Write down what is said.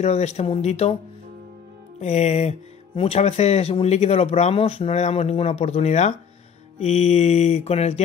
De este mundito, muchas veces un líquido lo probamos, no le damos ninguna oportunidad y con el tiempo.